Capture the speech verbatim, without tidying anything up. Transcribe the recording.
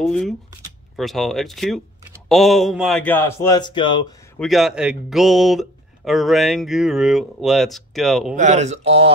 First holo execute. Oh my gosh, let's go. We got a gold Oranguru. Let's go. That is awesome.